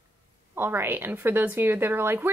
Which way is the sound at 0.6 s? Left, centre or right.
Right.